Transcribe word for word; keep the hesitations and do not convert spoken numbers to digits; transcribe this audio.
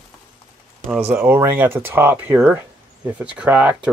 There's an O-ring at the top here. If it's cracked or